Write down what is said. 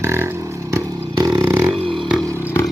(no speech)